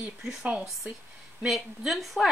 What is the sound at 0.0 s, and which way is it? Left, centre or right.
Speech, centre.